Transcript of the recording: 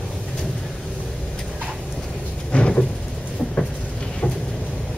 (no speech)